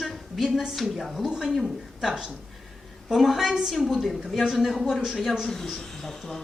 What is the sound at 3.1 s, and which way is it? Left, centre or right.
A woman's voice, centre.